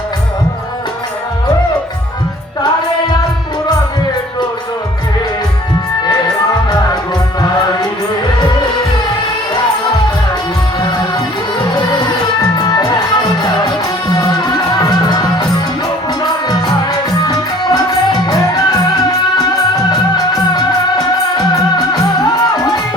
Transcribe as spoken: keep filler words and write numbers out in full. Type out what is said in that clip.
তারে আর পুরাবে দোজখে এমন আগুন নাই রে, এমন আগুন নাই রে, এমন আগুন নাই। লোভ লালসায় পাপে ঘেরা।